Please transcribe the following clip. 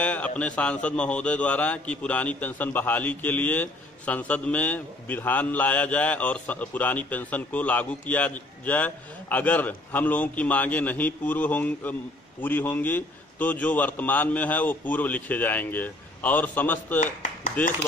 अपने सांसद महोदय द्वारा कि पुरानी पेंशन बहाली के लिए संसद में विधान लाया जाए और पुरानी पेंशन को लागू किया जाए। अगर हम लोगों की मांगे नहीं पूरी होंगी तो जो वर्तमान में है वो पूर्व लिखे जाएंगे और समस्त देश।